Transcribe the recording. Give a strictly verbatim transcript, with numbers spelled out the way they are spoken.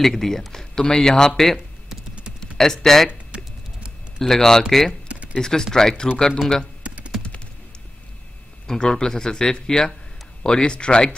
लिख दिया। तो मैं यहाँ पे एस टैग लगा के इसको स्ट्राइक थ्रू कर दूंगा। Control plus S save किया और ये स्ट्राइक।